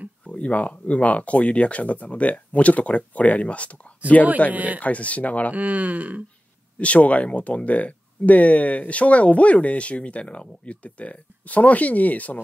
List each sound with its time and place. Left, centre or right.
0.2 s speech: left
4.5 s speech: right
4.7 s speech: left
5.5 s speech: right
6.8 s speech: left